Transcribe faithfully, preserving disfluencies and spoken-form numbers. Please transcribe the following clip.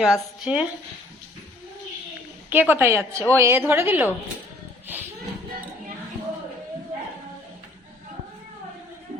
আসছে। কে কোথায় যাচ্ছে? ও এ ধরে দিল।